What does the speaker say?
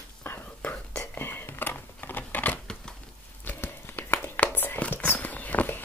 I will put everything inside this one here, okay?